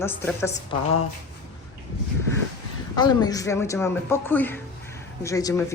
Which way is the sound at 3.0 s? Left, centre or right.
Centre.